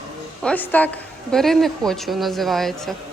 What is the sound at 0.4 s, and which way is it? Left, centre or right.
Speech, centre.